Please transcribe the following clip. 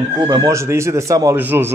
Kume, može da izjede samo, ali žu, žu.